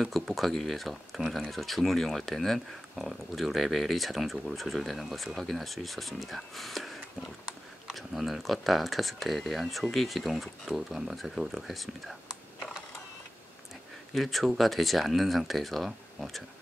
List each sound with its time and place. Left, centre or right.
0.0 s speech: centre
3.0 s speech: centre
14.1 s speech: centre